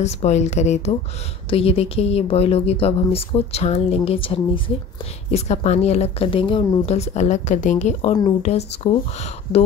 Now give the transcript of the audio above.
Boil करें तो ये देखिए ये बॉईल होगी। तो अब हम इसको छान लेंगे छन्नी से, इसका पानी अलग कर देंगे और नूडल्स अलग कर देंगे। और नूडल्स को दो